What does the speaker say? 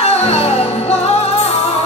Lord.